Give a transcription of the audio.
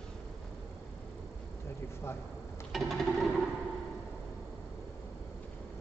35.